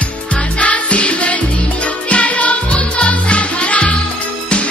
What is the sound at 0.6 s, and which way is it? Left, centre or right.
Music, left.